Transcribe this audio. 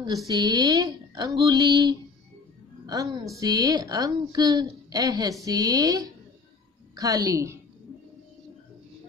से अंगुली, अंग से अंक, अह से खाली।